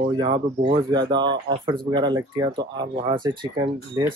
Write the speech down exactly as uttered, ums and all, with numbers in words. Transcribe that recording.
यहाँ पे बहुत ज़्यादा ऑफर्स वगैरह लगती हैं, तो आप वहाँ से चिकन ले।